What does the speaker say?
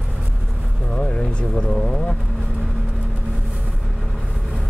이런 식으로.